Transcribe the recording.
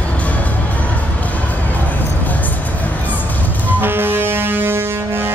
(no speech)